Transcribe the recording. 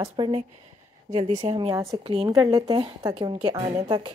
पढ़ने। जल्दी से हम यहाँ से क्लीन कर लेते हैं ताकि उनके आने तक।